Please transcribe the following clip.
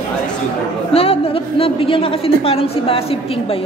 Alice Jr. po. Nabigyan ka kasi ng parang si Basib King ba yun?